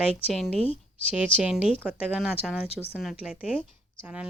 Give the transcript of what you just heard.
Like చేయండి, share చేయండి. కొత్తగా నా ఛానల్ చూస్తున్నట్లయితే ఛానల్.